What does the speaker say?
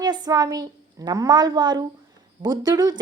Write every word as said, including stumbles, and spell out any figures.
స్వామి, నమ్మాళ్వారు, బుద్ధుడు.